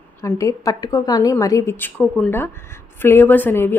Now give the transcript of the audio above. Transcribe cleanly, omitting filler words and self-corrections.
అంటే పట్టుకోగానే మరీ విచ్చుకోకుండా ఫ్లేవర్స్ అనేవి.